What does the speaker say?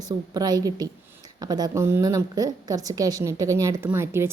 സൂപ്പറായി കിട്ടി. അപ്പോൾ അതൊക്കെ ഒന്ന് നമുക്ക് കുറച്ച് കാഷ്നട്ടൊക്കെ ഞാൻ എടുത്ത് മാറ്റി വെച്ച്.